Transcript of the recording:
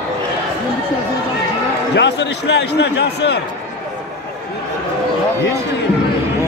Jasur ishla, ishla Jasur.